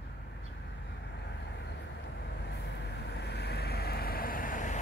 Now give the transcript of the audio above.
(no speech)